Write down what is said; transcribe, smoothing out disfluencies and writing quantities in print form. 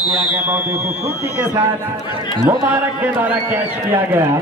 किया गया बहुत ही खूबसूरती के साथ मुबारक के द्वारा कैच किया गया।